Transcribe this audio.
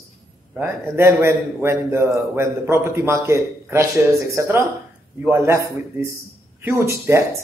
right? And then when the property market crashes, etc., you are left with this huge debt.